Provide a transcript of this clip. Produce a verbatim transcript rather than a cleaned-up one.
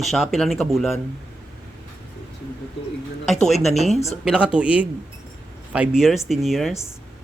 Siya, pila ni kabulan? Sunod na tuig na na. Ay, tuig na ni? So, pila ka tuig? Five years, ten years?